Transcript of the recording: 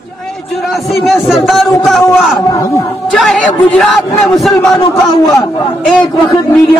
चाहे 84 में सरदारों का हुआ, चाहे गुजरात में मुसलमानों का हुआ, एक वक्त मीडिया।